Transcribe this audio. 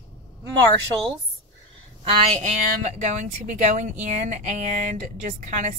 Marshalls. I am going to be going in and just kind of